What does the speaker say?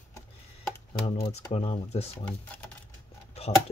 I don't know what's going on with this one. Popped.